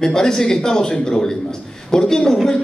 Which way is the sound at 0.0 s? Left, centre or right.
Centre.